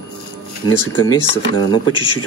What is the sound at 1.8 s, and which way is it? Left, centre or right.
Speech, left.